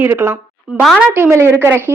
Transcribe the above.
இருக்கலாம். பாலா டீமில் இருக்கிற.